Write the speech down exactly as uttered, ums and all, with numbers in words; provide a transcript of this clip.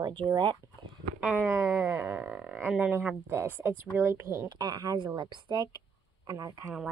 I drew it. And, and then I have this. It's really pink and it has a lipstick, and I kind of like.